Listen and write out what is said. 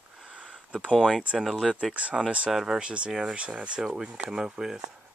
The points and the lithics on this side versus the other side, see what we can come up with.